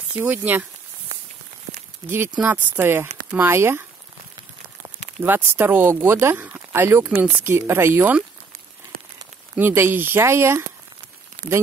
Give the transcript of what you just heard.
Сегодня 19 мая 22 года, Олекминский район, не доезжая до